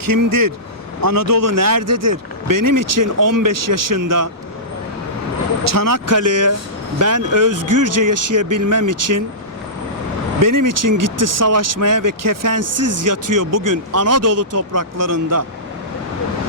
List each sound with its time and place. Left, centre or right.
0.0 s speech: right
5.7 s speech: right
10.4 s speech: right